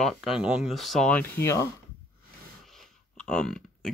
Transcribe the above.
Going along the side here.